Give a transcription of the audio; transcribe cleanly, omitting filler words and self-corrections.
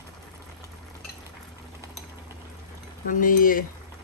हमने ये।